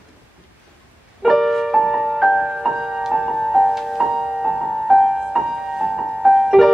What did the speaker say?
(no speech)